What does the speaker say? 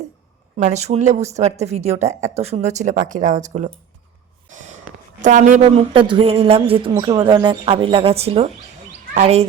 মানে শুনলে বুঝতে পারতে ভিডিওটা, এত সুন্দর ছিল পাখির আওয়াজগুলো। তো আমি এবার মুখটা ধুয়ে নিলাম, যেহেতু মুখের মধ্যে অনেক আবির লাগা ছিল। আর এই।